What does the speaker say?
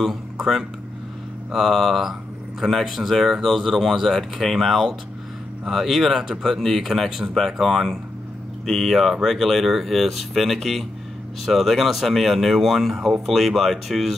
Crimp connections there. Those are the ones that had came out. Even after putting the connections back on, the regulator is finicky. So they're gonna send me a new one, hopefully by